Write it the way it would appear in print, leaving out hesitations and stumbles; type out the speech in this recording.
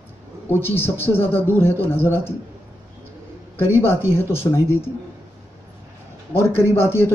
कोई चीज़ सबसे ज़्यादा दूर है तो नज़र आती, करीब आती है तो सुनाई देती, और करीब आती है तो।